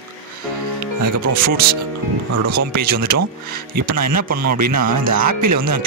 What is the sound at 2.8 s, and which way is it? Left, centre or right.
Speech, right.